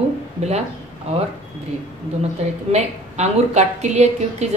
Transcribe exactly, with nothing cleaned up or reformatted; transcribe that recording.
Black और green दोनों तरह के। मैं अंगूर काट के लिए क्योंकि।